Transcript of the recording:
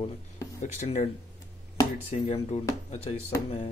Extended heat sink M2, अच्छा इस सब में है।